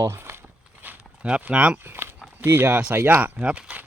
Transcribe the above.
นะครับน้ำ ที่จะใส่หญ้านะครับ